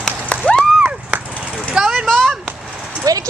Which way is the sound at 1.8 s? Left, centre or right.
Centre.